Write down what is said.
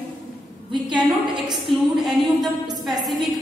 We cannot exclude any of the specific.